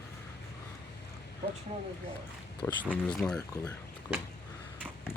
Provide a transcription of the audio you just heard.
Точно не знаю. Точно не знаю коли. Тако.